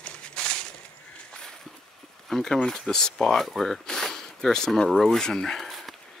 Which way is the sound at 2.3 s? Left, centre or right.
Centre.